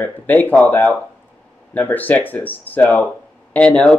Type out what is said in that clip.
But they called out number 6s. So NO.